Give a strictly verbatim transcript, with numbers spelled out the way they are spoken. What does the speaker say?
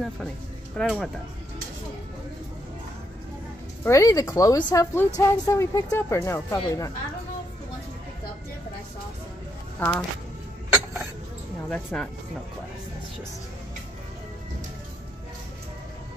That funny? But I don't want that. Already the clothes have blue tags that we picked up, or no? Probably not. I don't know if the ones we picked up did, but I saw some. Ah. Uh, no, that's not milk glass. That's just...